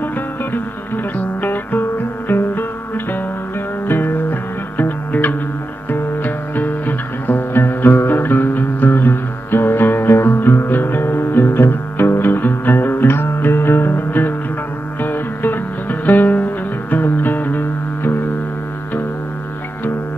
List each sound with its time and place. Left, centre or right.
0.0 s music: left
3.8 s music: left